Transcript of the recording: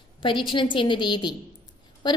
പരീക്ഷണം ചെയ്യുന്ന രീതി. ഒരു